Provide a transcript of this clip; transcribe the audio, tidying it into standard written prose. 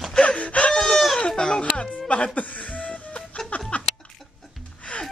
Anong hotspot?